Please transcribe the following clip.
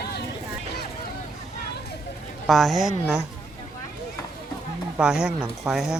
ปลาแห้งนะ ปลาแห้งหนังควายแห้ง